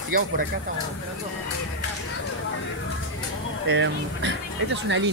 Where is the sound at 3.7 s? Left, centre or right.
Right.